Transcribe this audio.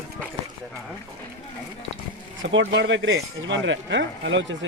Support ಮಾಡ್ಬೇಕ್ರಿ ಯಜಮಾನ್ರೆ. ಹಾಂ, ಹಲೋ.